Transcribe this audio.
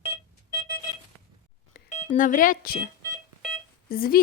Навряд чи. Звісно.